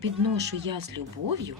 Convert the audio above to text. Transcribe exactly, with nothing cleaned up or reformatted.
Підношу я з любов'ю.